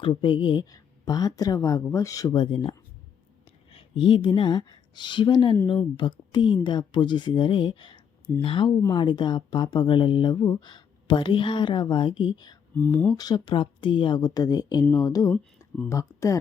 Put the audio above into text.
ಕೃಪೆಗೆ ಪಾತ್ರವಾಗುವ ಶುಭ ದಿನ. ಈ ದಿನ ಶಿವನನ್ನು ಭಕ್ತಿಯಿಂದ ಪೂಜಿಸಿದರೆ ನಾವು ಮಾಡಿದ ಪಾಪಗಳೆಲ್ಲವೂ ಪರಿಹಾರವಾಗಿ ಮೋಕ್ಷ ಪ್ರಾಪ್ತಿಯಾಗುತ್ತದೆ ಎನ್ನುವುದು ಭಕ್ತರ.